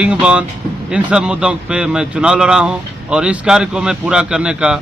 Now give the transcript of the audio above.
Ring बांध, इन सब मुद्दों पे मैं चुनाव लड़ा हूं और इस कार्य को मैं पूरा करने का।